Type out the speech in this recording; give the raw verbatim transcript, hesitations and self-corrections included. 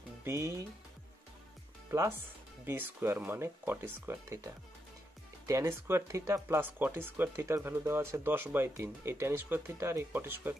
B plus B square মানে cot square theta. Tan square theta plus cot square থিটার value দেওয়া আছে দশ বাই তিন। এই tan square theta আর এই কট স্কোয়ার।